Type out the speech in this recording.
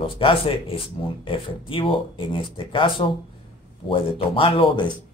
Los gases es muy efectivo en este caso. Puede tomarlo.